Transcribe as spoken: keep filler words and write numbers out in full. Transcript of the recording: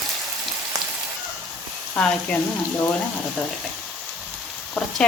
പാവയ്ക്ക ഒന്ന് നല്ലപോലെ വറുത്ത് വരട്ടെ. കുറച്ച്.